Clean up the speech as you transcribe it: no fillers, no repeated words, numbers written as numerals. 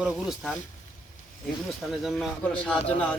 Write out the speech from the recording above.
বড় গুরুস্থান, এই গুরুস্থানের জন্য কোনো সাহায্য না হলে।